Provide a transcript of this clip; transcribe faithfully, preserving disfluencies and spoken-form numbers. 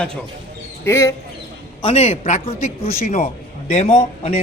છો એ અને પ્રાકૃતિક કૃષિનો ડેમો અને.